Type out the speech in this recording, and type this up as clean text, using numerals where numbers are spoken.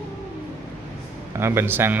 Đó, bình xăng.